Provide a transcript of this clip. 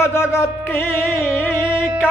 জগৎ কি।